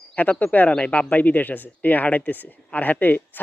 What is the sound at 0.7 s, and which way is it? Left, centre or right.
Speech, left.